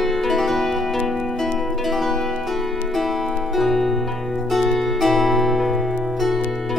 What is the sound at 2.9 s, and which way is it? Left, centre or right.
Music, centre.